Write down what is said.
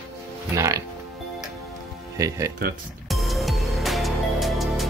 Näin. Hei hei. That's.